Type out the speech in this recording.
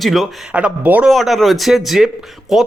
ছিল, একটা বড় অর্ডার রয়েছে যে কত।